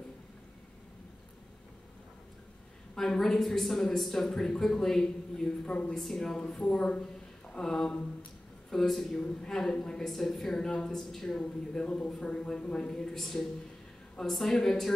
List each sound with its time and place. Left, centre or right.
3.0 s a man's voice: centre
5.7 s speech: left
5.9 s a man's voice: centre
7.4 s a sound: left
7.7 s speech: centre
8.6 s a man's voice: centre
11.4 s speech: left
13.1 s a man's voice: centre